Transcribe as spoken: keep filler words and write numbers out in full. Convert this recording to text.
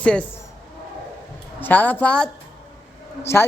শেষ। সারাফাত।